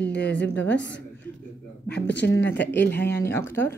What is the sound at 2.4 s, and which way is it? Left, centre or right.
Speech, centre.